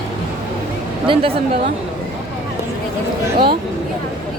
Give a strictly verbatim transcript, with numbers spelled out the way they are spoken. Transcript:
Doon ta sa baba. Oh.